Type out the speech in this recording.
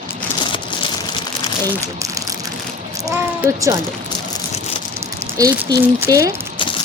এই যে, তো চলো এই তিনটে।